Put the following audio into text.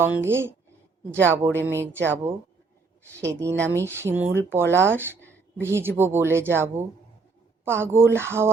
সঙ্গে যাব রে মেঘ যাব। সেদিন আমি শিমুল পলাশ ভিজব বলে যাব। পাগল হাওয়া।